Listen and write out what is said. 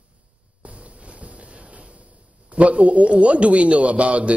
But what do we know about